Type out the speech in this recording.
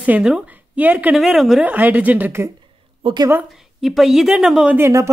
சேர்ந்துடும். ஏற்கனவே அங்கே ஒரு ஹைட்ரஜன் இருக்குது. ஓகேவா? இப்போ இதை நம்ம வந்து என்ன